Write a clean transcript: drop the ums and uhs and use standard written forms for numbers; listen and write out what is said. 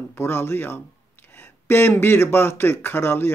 buralıyam. Ben bir bahtı karalıyam.